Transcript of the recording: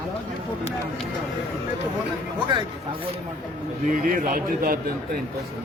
ಇದು ಇಡೀ ರಾಜ್ಯದಾದ್ಯಂತ ಇಂಥ.